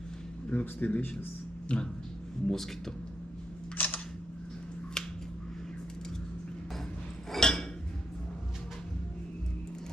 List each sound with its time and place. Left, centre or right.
0.6 s speech: left
1.7 s a sound: left
2.5 s speech: centre
3.8 s single-lens reflex camera: left
5.0 s finger snapping: centre
7.3 s a sound: centre